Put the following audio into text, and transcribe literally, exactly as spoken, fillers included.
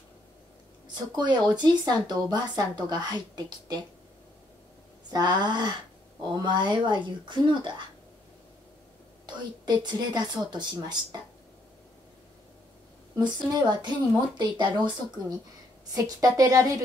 そこへおじいさんとおばあさんとが入ってきて、さあ、お前は行くのだ、と言って連れ出そうとしました。娘は手に持っていたろうそくにせき立てられる。